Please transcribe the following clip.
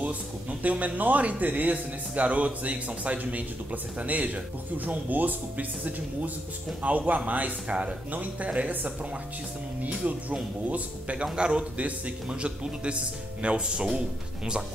Bosco não tem o menor interesse nesses garotos aí que são sidemen de dupla sertaneja, porque o João Bosco precisa de músicos com algo a mais, cara. Não interessa pra um artista no nível do João Bosco pegar um garoto desse aí que manja tudo desses neo soul, uns